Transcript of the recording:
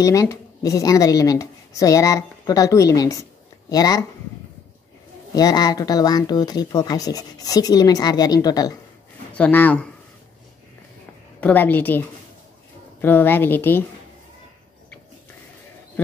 Element, this is another element. So here are total two elements. Here are total 1, 2, 3, 4, 5, 6. 6 elements are there in total. So now probability.